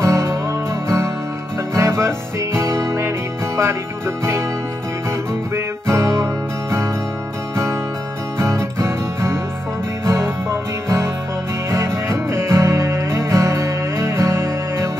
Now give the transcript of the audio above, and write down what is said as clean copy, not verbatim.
I never seen anybody do the things you do before. Move for me, move for me, move for me, yeah.